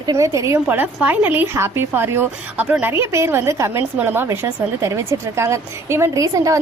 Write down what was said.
ஏற்கனவே தெரியும் போல. Finally happy for you. அப்புறம் நிறைய பேர் வந்து கமெண்ட்ஸ் மூலமா விஷஸ் வந்து தெரிவிச்சிட்டு இருக்காங்க. ஈவன் ரீசெண்டாக.